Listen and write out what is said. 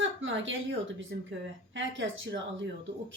Satma geliyordu bizim köye. Herkes çıra alıyordu. O